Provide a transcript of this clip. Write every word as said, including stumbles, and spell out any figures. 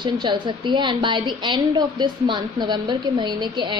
चल सकती है। And by the end of this month, नवंबर के महीने के।